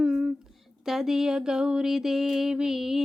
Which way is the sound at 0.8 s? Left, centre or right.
Centre.